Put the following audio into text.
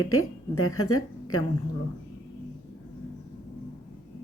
কেটে দেখা যাক কেমন হলো।